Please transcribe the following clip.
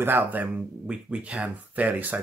Without them, we can fairly say